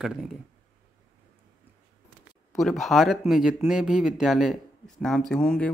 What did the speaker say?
कर देंगे। पूरे भारत में जितने भी विद्यालय इस नाम से होंगे।